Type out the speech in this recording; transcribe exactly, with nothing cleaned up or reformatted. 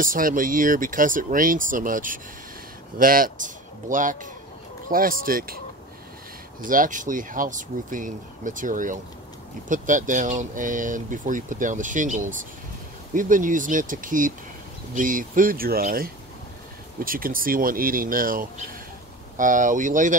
This time of year, because it rains so much, that black plastic is actually house roofing material. You put that down, and before you put down the shingles. We've been using it to keep the food dry, which you can see one eating now. Uh, we lay that